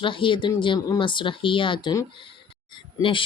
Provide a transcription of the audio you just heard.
മസ്റഹിയത്തുൻ ജംഉ മസ്റഹിയാത്തുൻ.